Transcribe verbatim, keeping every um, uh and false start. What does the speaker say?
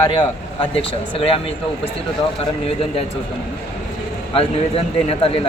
कार्य अध्यक्ष सगळे आम्ही इथं उपस्थित होतो, कारण निवेदन द्यायचं होतं म्हणून आज निवेदन देण्यात आलेलं.